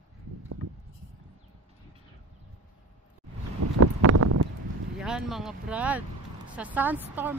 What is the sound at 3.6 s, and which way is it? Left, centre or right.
Wind, right.